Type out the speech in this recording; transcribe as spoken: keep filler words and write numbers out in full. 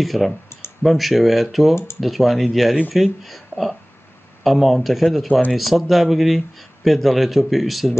بیکڕم. بەم شێوەیە تۆ دەتوانی دیاری بکەیت amount ەکە، دەتوانی سەد دابگری. پێت دەڵێت تۆ پێویستت.